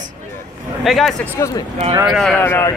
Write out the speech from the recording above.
Hey guys, excuse me. No.